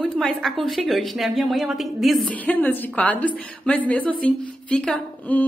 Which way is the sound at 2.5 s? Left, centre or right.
Left.